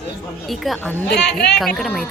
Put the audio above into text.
ఇక అందరికీ కంకణమైతే.